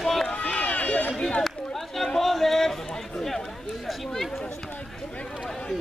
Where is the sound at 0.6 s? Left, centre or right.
Left.